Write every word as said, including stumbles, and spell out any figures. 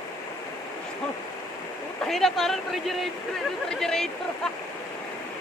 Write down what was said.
Putang ina, parang refrigerator, refrigerator.